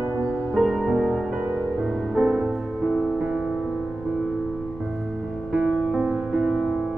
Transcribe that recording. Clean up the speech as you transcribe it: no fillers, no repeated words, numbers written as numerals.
(no speech)